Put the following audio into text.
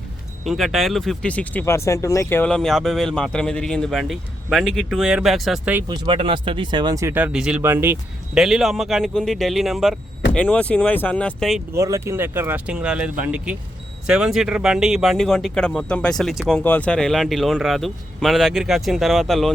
ఇంకా టైర్లు 50-60% ఉన్నాయి. కేవలం 50,000 మాత్రమే తిరిగింది బండి. బండికి 2 ఎయిర్ బ్యాగ్స్ వస్తాయి, పుష్ బటన్ వస్తుంది. 7 సీటర్ డీజిల్ బండి ఢిల్లీలో అమ్మకానికి ఉంది. ఢిల్లీ number, NOC invoice అన్నీ వస్తాయి. డోర్ల కింద ఎక్కడ రస్టింగ్ రాలేదు బండికి. 7 సీటర్ బండి. ఈ బండి కొంటే ఇక్కడ మొత్తం పైసలు ఇచ్చి కొనుక్కోవాలి సార్, ఎలాంటి లోన్ రాదు. మన దగ్గరికి వచ్చిన తర్వాత లోన్.